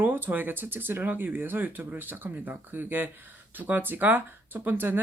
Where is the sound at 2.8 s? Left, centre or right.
Right.